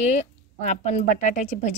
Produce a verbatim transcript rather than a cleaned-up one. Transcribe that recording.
आपण बटाट्याची भजी.